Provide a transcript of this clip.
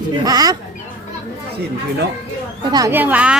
อ่ะ สิ้นคือเนาะ ไปถามเลี้ยงหลา